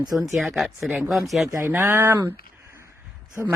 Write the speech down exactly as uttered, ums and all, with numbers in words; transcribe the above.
สูญเสียก็แสดงความเสียใจน้ำ ส่วน